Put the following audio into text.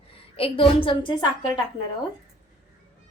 1-2 चमचे साखर टाकणार आहोत.